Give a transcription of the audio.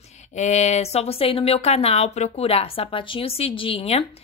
É só você ir no meu canal procurar Sapatinho Cidinha.